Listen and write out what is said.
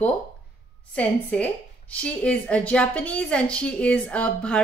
Sensei. She is a Japanese and she is a